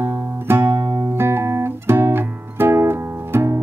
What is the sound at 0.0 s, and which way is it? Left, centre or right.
Music, right.